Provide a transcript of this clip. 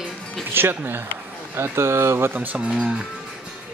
Печатные. Это в этом самом.